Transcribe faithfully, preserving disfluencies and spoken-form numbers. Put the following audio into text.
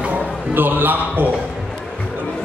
Dọlápọ̀.